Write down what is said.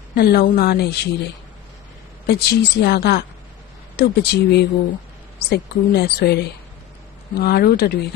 နှလုံးသားနဲ့ရေးတယ်။ပန်းချီဆရာကသူ့ပန်းချီတွေကိုစိတ်ကူးနဲ့ဆွဲတယ်။ငါတို့တွေက။